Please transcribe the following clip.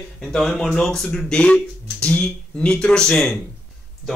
Então é monóxido de dinitrogênio. Então,